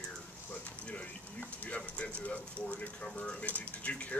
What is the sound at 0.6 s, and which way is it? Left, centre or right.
Speech, left.